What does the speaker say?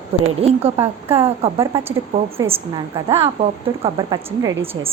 Ready. ఇంకో పక్క కొబ్బరి పచ్చడి పోపు వేసుకున్నాను కదా, ఆ పోపుతో కొబ్బరి పచ్చడిని రెడీ చేసాను.